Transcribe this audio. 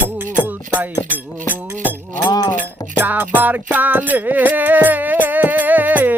ফুল তাই যাবার কালে।